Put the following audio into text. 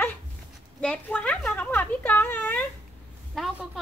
Đẹp quá mà không hợp với con à. Đâu con.